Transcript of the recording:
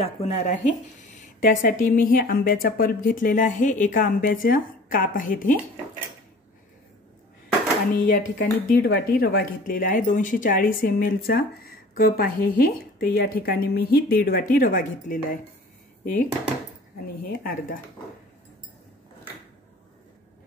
दाखवणार आहे. त्यासाठी मी हे आंब्याचा पल्प घेतलेला आहे, एका आंब्याचा काप आहे हे, आणि या ठिकाणी 1.5 वाटी रवा घेतलेला आहे. 240 ml चा कप आहे हे. तर या ठिकाणी मी ही 1.5 वाटी रवा घेतलेला आहे, एक आणि हे अर्धा.